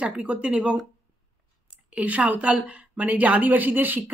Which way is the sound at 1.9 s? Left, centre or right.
Right.